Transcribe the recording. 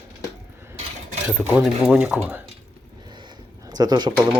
Ще такого не було ніколи. Це те, що палимо.